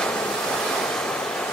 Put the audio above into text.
(no speech)